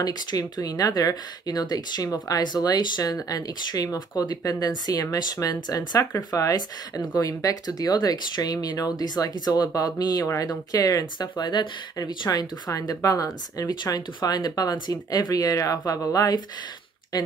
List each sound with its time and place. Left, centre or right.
0.0 s speech: left
2.4 s speech: left
9.7 s speech: left
11.1 s speech: left
12.3 s speech: left